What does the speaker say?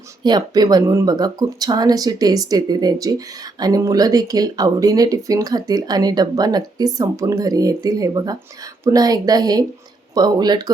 हे अप्पे बनवून बघा, खूप छान अशी टेस्ट येते त्याची आणि मुलं देखील आवडीने टिफिन खातील आणि डब्बा नक्कीच संपून घरी येतील. हे बघा, पुन्हा एकदा हे उलट.